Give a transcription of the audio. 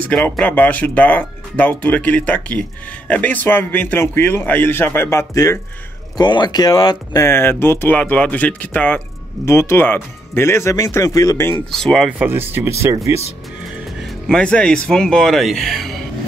Graus para baixo da altura que ele tá aqui. É bem suave, bem tranquilo. Aí ele já vai bater com aquela do outro lado lá, do jeito que tá do outro lado. Beleza? É bem tranquilo, bem suave fazer esse tipo de serviço. Mas é isso, vamos embora aí.